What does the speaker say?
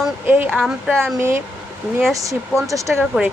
এই আমটা আমি নিয়ে আসছি 50 টাকা করে।